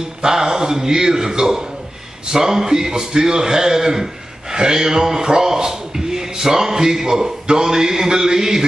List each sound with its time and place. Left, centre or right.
0.2 s a man's voice: centre